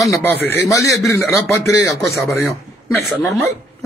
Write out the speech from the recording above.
Na ba fe Mali birin rapatrié à quoi ça. Mais c'est normal.